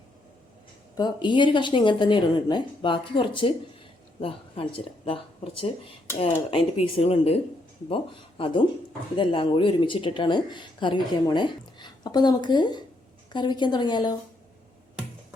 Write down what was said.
അപ്പോൾ ഈ ഒരു കഷ്ണം ഇങ്ങനെ തന്നെ ഇടണേ. ബാക്കി കുറച്ച് ഇതാ കാണിച്ചു തരാം. ഇതാ കുറച്ച് അതിന്റെ പീസുകളുണ്ട്. അപ്പോൾ അതും ഇതെല്ലാം കൂടി ഒരുമിച്ചിട്ടിട്ടാണ് കറി വയ്ക്കാൻ പോണേ. അപ്പോൾ നമുക്ക് കറി വയ്ക്കാൻ തുടങ്ങിയാലോ?